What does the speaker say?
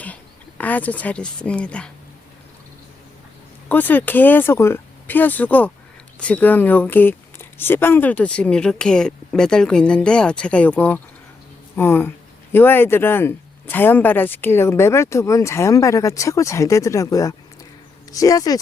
아주 잘 있습니다. 꽃을 계속 피워주고 지금 여기 씨방들도 지금 이렇게 매달고 있는데요. 제가 요거 요 아이들은 자연 발화 시키려고, 매발톱은 자연 발화가 최고 잘 되더라고요. 씨앗을.